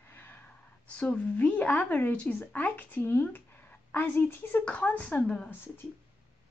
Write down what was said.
So V average is acting as it is a constant velocity.